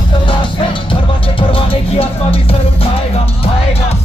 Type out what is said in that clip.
तलाश में परवा से परवाने की आत्मा भी सर उठाएगा आएगा।